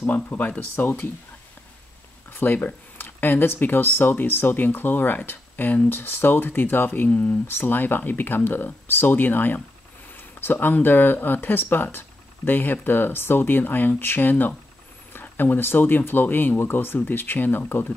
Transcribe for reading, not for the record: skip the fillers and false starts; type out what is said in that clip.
One provide the salty flavor. And that's because salt is sodium chloride, and salt dissolved in saliva, it becomes the sodium ion. So on the taste bud, they have the sodium ion channel. And when the sodium flow in, will go through this channel, go to